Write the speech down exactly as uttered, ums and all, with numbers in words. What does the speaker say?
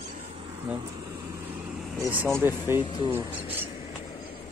né? Esse é um defeito.